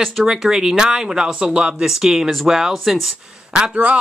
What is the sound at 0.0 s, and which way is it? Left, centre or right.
Speech, centre.